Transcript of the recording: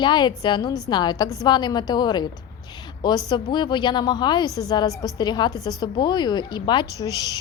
Ну, не знаю, так званий метеорит. Особливо я намагаюся зараз спостерігати за собою і бачу,